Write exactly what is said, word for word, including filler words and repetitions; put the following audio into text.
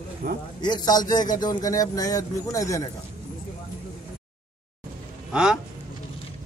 हाँ? एक साल से कहते उनका नहीं, अब नए आदमी को नहीं देने का। हाँ।